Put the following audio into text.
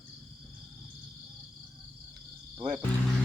Toe.